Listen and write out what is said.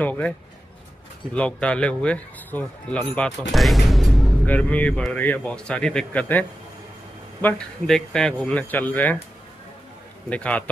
हो गए ब्लॉग डाले हुए, तो लंबा तो है ही, गर्मी भी बढ़ रही है, बहुत सारी दिक्कतें, बट देखते हैं, घूमने चल रहे हैं, दिखाता।